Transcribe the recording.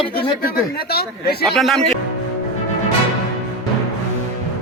নেতৃত্বে। আপনার নাম কি?